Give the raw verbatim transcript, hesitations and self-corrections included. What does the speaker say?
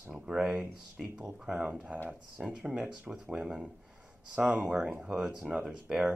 And gray, steeple-crowned hats, intermixed with women, some wearing hoods and others bare.